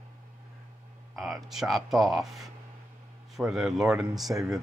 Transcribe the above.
chopped off for their Lord and Savior,